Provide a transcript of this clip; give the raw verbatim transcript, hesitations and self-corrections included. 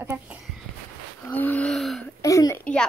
Okay. And yeah.